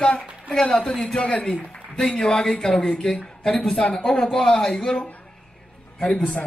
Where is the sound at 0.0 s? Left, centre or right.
Left.